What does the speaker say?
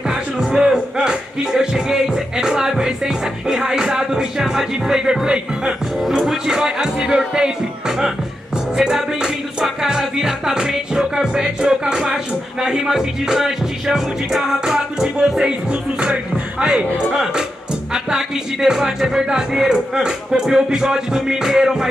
Encaixa no flow, que eu cheguei, cê é Flávio, essência, enraizado, me chama de Flavor Play. No boot vai a silver tape, cê tá bem-vindo, sua cara vira tapete, ou carpete ou capacho. Na rima que deslanche, te chamo de carrapato, de você expulso o sangue. Aí, ataque de debate é verdadeiro, copiou o bigode do mineiro, mas